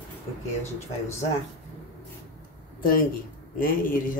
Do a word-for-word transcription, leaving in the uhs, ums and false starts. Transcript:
Porque a gente vai usar tangue, né? E ele já